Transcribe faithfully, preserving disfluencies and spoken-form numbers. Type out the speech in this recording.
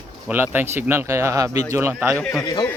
Wala tayong signal kaya video lang tayo.